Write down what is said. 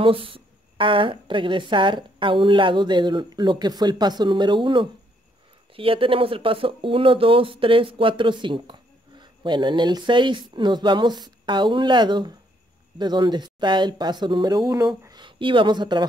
Vamos a regresar a un lado de lo que fue el paso número 1. Si ya tenemos el paso 1, 2, 3, 4, 5. Bueno, en el 6 nos vamos a un lado de donde está el paso número 1 y vamos a trabajar.